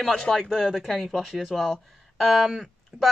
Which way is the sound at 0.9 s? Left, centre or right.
Centre.